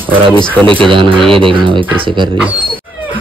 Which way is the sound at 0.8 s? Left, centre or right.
Centre.